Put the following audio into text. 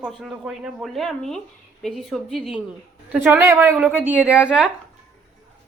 পছন্দ করি না বলে আমি বেশি সবজি দিইনি। তো চলো এবার এগুলোকে দিয়ে দেওয়া যাক।